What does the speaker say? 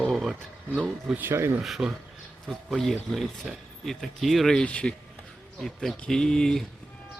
От. Ну, звичайно, що тут поєднуються і такі речі, і такі.